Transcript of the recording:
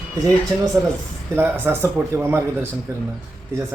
तिच्या इच्छेनुसारच तिला असा सपोर्ट किंवा मार्गदर्शन करणं तिच्या.